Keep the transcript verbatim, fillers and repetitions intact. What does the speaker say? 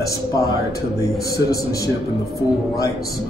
Aspire to the citizenship and the full rights.